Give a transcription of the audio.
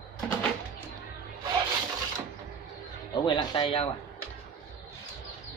Ống này lặng tay ra các bạn.